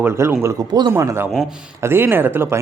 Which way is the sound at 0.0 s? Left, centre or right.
Right.